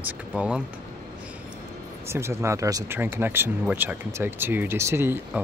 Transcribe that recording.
Poland. It seems that now there's a train connection which I can take to the city of